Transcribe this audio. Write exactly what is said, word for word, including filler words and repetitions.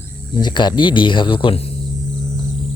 บรรยากาศดีดีๆครับทุกคน